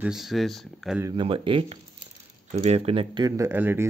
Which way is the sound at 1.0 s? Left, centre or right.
Centre.